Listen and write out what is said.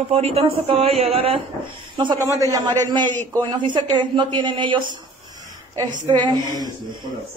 Ahorita nos acaba de llegar, nos acaban de llamar el médico y nos dice que no tienen ellos.